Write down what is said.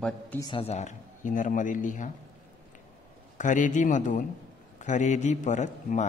32,000 इनरमध्ये लिहा. खरेदीमधून खरेदी परत.